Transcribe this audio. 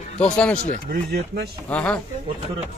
93lik. 170 34.